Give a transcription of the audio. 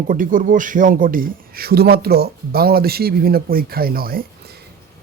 অঙ্কটি করব সে অঙ্কটি শুধুমাত্র বাংলাদেশি বিভিন্ন পরীক্ষায় নয়।